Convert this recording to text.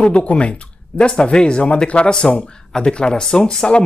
Documento. Desta vez é uma declaração, a Declaração de Salamanca.